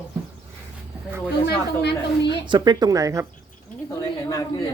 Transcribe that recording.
ไม่รู้ ตรงนั้น จะชอบตรงไหน ตรงนั้นตรงนี้ สเปคตรงไหนครับ ตรงไหนไหนมากที่